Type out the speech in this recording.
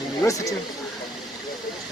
University.